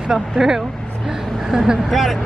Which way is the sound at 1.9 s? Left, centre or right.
Centre.